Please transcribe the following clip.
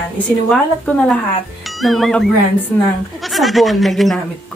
Isiniwalat ko na lahat ng mga brands ng sabon na ginamit ko.